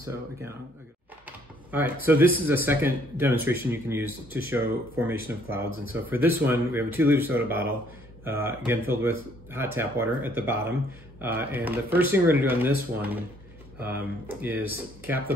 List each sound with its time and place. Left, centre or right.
1.7 s speech: centre